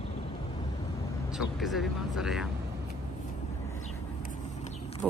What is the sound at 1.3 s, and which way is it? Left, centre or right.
Speech, centre.